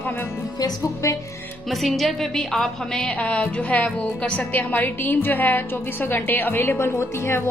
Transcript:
हमें फेसबुक पे, मैसेंजर पे भी आप हमें जो है वो कर सकते हैं। हमारी टीम जो है 24 घंटे अवेलेबल होती है। वो।